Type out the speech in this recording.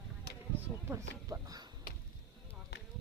Super super.